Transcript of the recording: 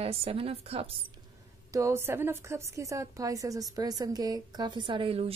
Seven of cups. तो seven of cups के साथ पाइसेस, उस पर्सन के काफ़ी सारे इल्यूजन।